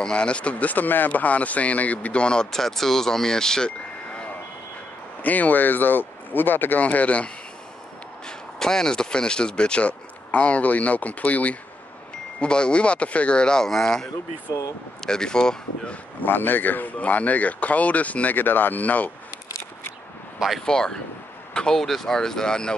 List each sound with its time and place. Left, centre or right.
0.0 s speech: left
2.2 s speech: centre
5.2 s speech: left
6.8 s speech: left
8.3 s speech: centre; by 11.5 s left
12.4 s speech: centre
15.0 s speech: centre
16.2 s speech: left
20.6 s speech: centre